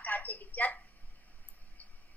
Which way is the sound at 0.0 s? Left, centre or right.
Left.